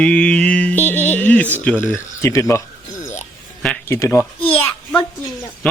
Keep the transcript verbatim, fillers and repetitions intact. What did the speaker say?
สุดยอดเลย กินเป็นบ่ ฮะกินเป็นบ่ เอียบ่กินหรอก